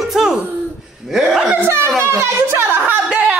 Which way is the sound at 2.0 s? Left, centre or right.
Right.